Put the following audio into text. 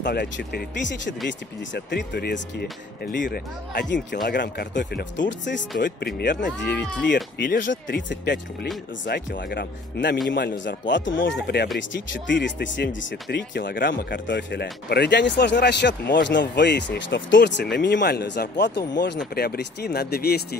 Составляет 4253 турецкие лиры. 1 килограмм картофеля в Турции стоит примерно 9 лир, или же 35 рублей за килограмм. На минимальную зарплату можно приобрести 473 килограмма картофеля. Проведя несложный расчет, можно выяснить, что в Турции на минимальную зарплату можно приобрести на 200.